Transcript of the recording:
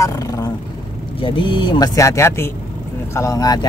Jadi mesti hati-hati. Kalau nggak.